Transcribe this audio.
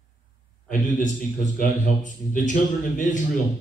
I do this because God helps me. The children of Israel.